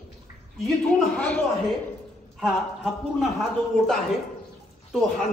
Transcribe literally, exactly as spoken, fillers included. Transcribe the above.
इथून हा जो आहे हा हा पूर्ण हा जो ओटा आहे तो हा.